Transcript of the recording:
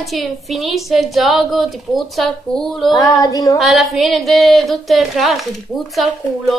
Ci finisce il gioco, ti puzza il culo. Ah, di no. Alla fine di tutte le frasi ti puzza il culo.